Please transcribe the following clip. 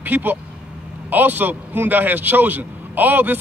People also whom thou hast chosen. All this